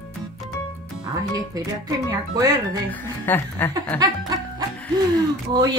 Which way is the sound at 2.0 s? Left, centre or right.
Centre.